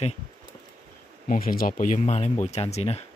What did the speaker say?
Mông sờ ntxov puas yuav mag li npaum cas ntxiv na.